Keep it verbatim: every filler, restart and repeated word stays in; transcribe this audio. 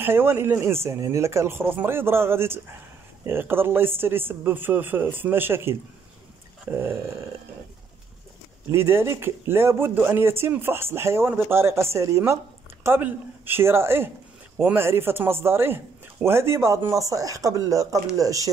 الحيوان إلى الإنسان. يعني الا كان الخروف مريض راه غادي يقدر الله يستر يسبب في، في، في مشاكل. آه، لذلك لابد ان يتم فحص الحيوان بطريقة سليمة قبل شرائه ومعرفة مصدره، وهذه بعض النصائح قبل قبل الشراء.